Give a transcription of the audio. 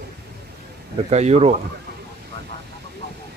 Dekat Europe.